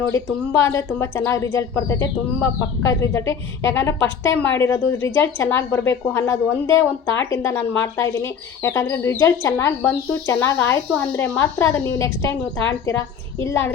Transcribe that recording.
ನೋಡಿ, ತುಂಬ ಅಂದರೆ ತುಂಬ ಚೆನ್ನಾಗಿ ರಿಸಲ್ಟ್ ಬರ್ತೈತೆ, ತುಂಬ ಪಕ್ಕ ರಿಸಲ್ಟ್. ಯಾಕಂದರೆ ಫಸ್ಟ್ ಟೈಮ್ ಮಾಡಿರೋದು, ರಿಸಲ್ಟ್ ಚೆನ್ನಾಗಿ ಬರಬೇಕು ಅನ್ನೋದು ಒಂದೇ ಒಂದು ಥಾಟಿಂದ ನಾನು ಮಾಡ್ತಾಯಿದ್ದೀನಿ. ಯಾಕಂದರೆ ರಿಸಲ್ಟ್ ಚೆನ್ನಾಗಿ ಬಂತು, ಚೆನ್ನಾಗಿ ಆಯಿತು ಅಂದರೆ ಮಾತ್ರ ಅದು ನೀವು ನೆಕ್ಸ್ಟ್ ಟೈಮ್ ನೀವು ತಗೊಳ್ತೀರಾ, ಇಲ್ಲ ಅಂದರೆ.